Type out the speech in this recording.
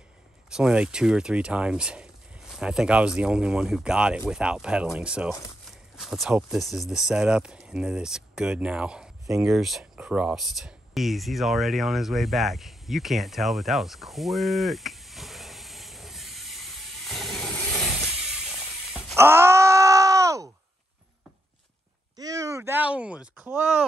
It's only like 2 or 3 times. And I think I was the only one who got it without pedaling. So let's hope this is the setup and that it's good now. Fingers crossed. Jeez, he's already on his way back. You can't tell, but that was quick. Oh! Dude, that one was close.